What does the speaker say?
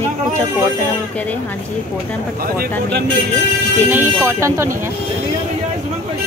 पूछा कॉटन है, वो कह रहे हैं हाँ जी ये cotton, but cotton नहीं थी ये, नहीं कॉटन तो नहीं है।